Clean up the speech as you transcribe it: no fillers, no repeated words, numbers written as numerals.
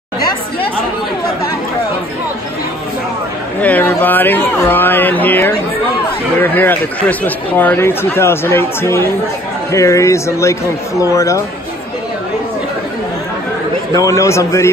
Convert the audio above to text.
Yes, yes, you can back row. Hey everybody, Ryan here. We're here at the Christmas party 2018, Harry's in Lakeland, Florida. No one knows I'm videoing.